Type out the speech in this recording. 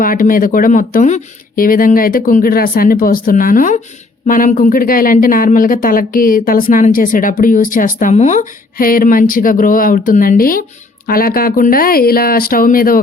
వాటి మీద కూడా మొత్తం ఈ విధంగా అయితే కుంకుడు రసాన్ని పోస్తున్నాను. మనం కుంకుడుకాయలు అంటే నార్మల్గా తల స్నానం చేసేటప్పుడు యూజ్ చేస్తాము, హెయిర్ మంచిగా గ్రో అవుతుందండి. అలా కాకుండా ఇలా స్టవ్ మీద